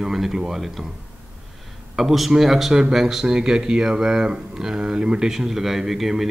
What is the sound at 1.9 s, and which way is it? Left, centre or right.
Speech, centre.